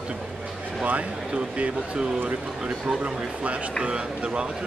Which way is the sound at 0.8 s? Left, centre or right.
Right.